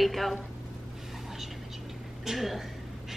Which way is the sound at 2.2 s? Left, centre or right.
Centre.